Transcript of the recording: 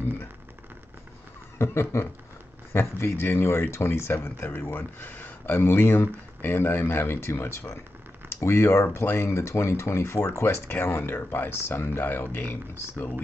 Happy January 27th, everyone. I'm Liam, and I'm having too much fun. We are playing the 2024 Quest Calendar by Sundial Games, the